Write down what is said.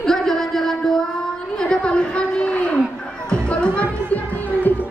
Enggak jalan-jalan doang. Ini ada Pak Lukman nih. Pak Lukman nih siap nih.